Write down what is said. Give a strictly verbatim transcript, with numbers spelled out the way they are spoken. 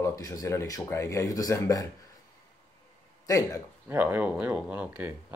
Alatt is azért elég sokáig eljut az ember. Tényleg. Ja, jó, jó, van, oké.